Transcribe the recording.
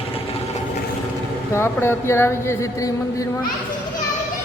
તો આપણે અત્યારે આવી ગયા છીએ ત્રિમંદિરમાં.